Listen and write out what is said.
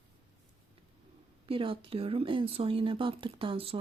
Bir atlıyorum. En son yine battıktan sonra.